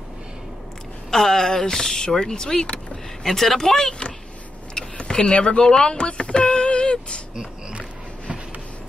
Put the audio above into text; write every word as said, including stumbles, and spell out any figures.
Uh, short and sweet and to the point. Can never go wrong with that. Mm-mm.